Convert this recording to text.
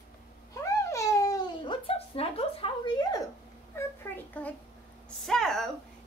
Hey, what's up, Snuggles? How are you? I'm pretty good. So,